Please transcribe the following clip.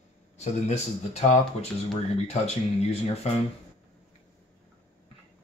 So then this is the top, which is where you're going to be touching and using your phone.